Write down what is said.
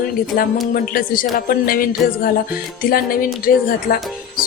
घेतला. मग म्हटलं श्रीषाला पण नवीन ड्रेस घाला, तिला नवीन ड्रेस घातला.